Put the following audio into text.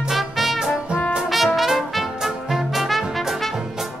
(no speech)